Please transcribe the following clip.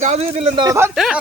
গা ধুয়ে দিলেন দাদা।